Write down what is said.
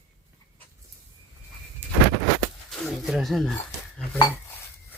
મિત્રો છે ને આપણે.